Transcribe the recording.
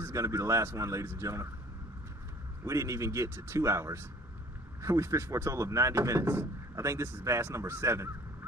This is going to be the last one, ladies and gentlemen. We didn't even get to 2 hours. We fished for a total of 90 minutes. I think this is bass number 7.